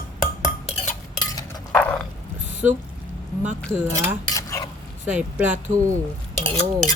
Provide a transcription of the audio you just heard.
ซุปมะเขือ ใส่ปลาทู โอ้